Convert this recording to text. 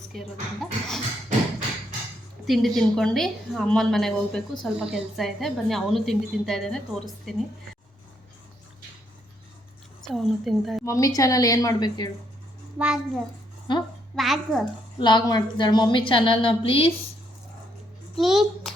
ಇರೋದ್ರಿಂದ ತಿಂಡಿ ತಿನ್ಕೊಂಡು ಅಮ್ಮನ ಮನೆಗೆ ಹೋಗಬೇಕು, ಸ್ವಲ್ಪ ಕೆಲಸ ಇದೆ. ಬನ್ನಿ, ಅವನು ತಿಂಡಿ ತಿಂತಾ ಇದ್ದಾನೆ, ತೋರಿಸ್ತೀನಿ. ಸೊ ಅವನು ತಿಂತಾ. ಮಮ್ಮಿ ಚಾನಲ್ ಏನು ಮಾಡ್ಬೇಕು ಹೇಳು? ಹಾಂ, ವ್ಲಾಗ್ ಮಾಡ್ತಿದ್ದಾಳೆ ಮಮ್ಮಿ ಚಾನಲ್ನ. ಪ್ಲೀಸ್. ಪ್ಲೀಸ್.